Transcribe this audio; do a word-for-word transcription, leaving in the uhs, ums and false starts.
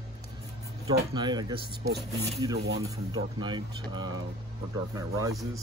Dark Knight, I guess it's supposed to be either one from Dark Knight uh, or Dark Knight Rises.